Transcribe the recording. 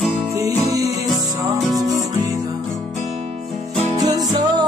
These songs of freedom. 'Cause